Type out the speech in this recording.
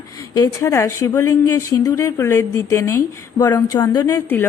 এছাড়া শিবলিঙ্গে সিঁদুরের প্রলেপ দিতে নেই, বরং চন্দনের তিলক।